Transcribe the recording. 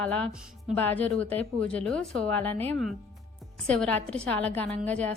చాలా బాగా జరుగుతాయి పూజలు. సో అలానే శివరాత్రి చాలా ఘనంగా చేస్తారు.